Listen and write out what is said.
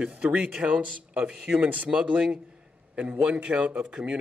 To 3 counts of human smuggling and 1 count of communication.